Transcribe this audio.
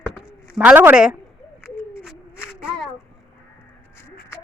ভালো করে। দাঁড়াও।